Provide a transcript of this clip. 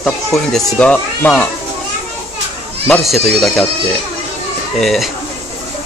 たっぽいんですが、まあマルシェというだけあって、